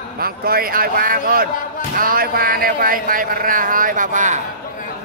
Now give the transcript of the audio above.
មកអង្គុយឲ្យវ៉ាកូនឲ្យវ៉ានេះវាយបាយបារាហើយបាវ៉ា។